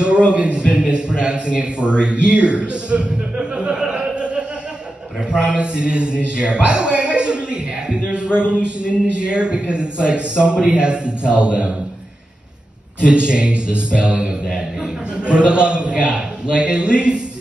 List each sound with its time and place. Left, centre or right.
0.3 s a man's voice: right
2.2 s a sound: right
5.3 s a man's voice: right
7.9 s a sound: right
8.4 s a man's voice: right
13.0 s a man's voice: right